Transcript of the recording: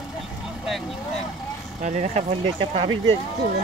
มาเลยนะครับผมเด็กจะพาพี่เบียร์ขึ้น